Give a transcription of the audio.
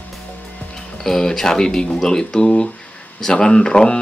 cari di Google itu misalkan ROM.